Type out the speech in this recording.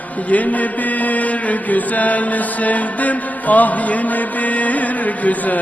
Yeni bir güzel sevdim, ah yeni bir güzel.